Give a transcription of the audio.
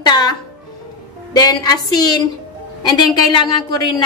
Then asin. And then kailangan ko rin.